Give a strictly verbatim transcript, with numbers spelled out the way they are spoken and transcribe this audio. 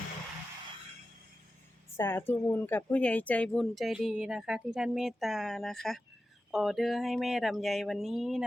สาธุบุญกับผู้ใหญ่ใจบุญใจดีนะคะ ที่ท่านเมตตานะคะ ออเดอร์ให้แม่ลำไยวันนี้นะ